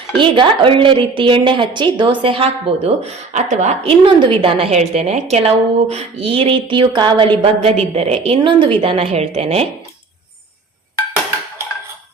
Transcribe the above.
ಈಗ ಒಳ್ಳೆ ರೀತಿ ಎಣ್ಣೆ ಹಚ್ಚಿ ದೋಸೆ ಹಾಕ್ಬೋದು. ಅಥವಾ ಇನ್ನೊಂದು ವಿಧಾನ ಹೇಳ್ತೇನೆ. ಕೆಲವು ಈ ರೀತಿಯು ಕಾವಲಿ ಬಗ್ಗದಿದ್ದರೆ ಇನ್ನೊಂದು ವಿಧಾನ ಹೇಳ್ತೇನೆ.